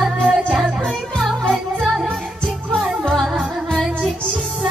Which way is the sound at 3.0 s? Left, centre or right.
Centre.